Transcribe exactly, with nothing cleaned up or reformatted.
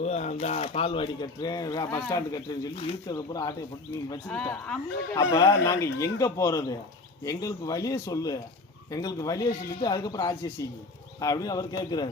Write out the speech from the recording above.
அந்த பால்வாடி கட்டுறேன், bus stand கட்டுறேன்னு சொல்லி இருக்கிறத பூரா ஆட்டையை போட்டு நீங்கள் வச்சுக்கிட்டோம். அப்போ நாங்கள் எங்கே போகிறது? எங்களுக்கு வழியை சொல்லு, எங்களுக்கு வழியை சொல்லிட்டு அதுக்கப்புறம் ஆட்சியை செய்யும் அப்படின்னு அவர் கேட்குறாரு.